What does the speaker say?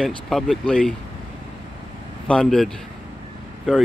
Against publicly funded very